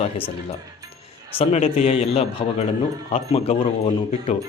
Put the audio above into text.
ಪ್ರೋತ್ಸಾಹಿಸಲಿಲ್ಲ. ಸನ್ನಡತೆಯ ಎಲ್ಲ ಭಾವಗಳನ್ನು, ಆತ್ಮಗೌರವವನ್ನು ಬಿಟ್ಟು.